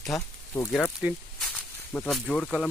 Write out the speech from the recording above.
था। तो ग्राफ्टिंग मतलब जोड़ कलम।